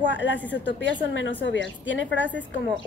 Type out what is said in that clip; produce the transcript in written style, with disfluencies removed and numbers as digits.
Las isotopías son menos obvias. Tiene frases como